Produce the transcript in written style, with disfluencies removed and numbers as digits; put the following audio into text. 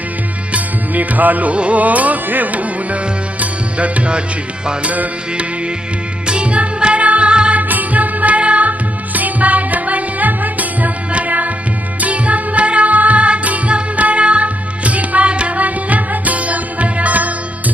निघालो घेऊन दत्ताची पालखी. दिगंबरा दिगंबरा श्रीपाद वल्लभ दिगंबरा, दिगंबरा दिगंबरा श्रीपाद वल्लभ दिगंबरा.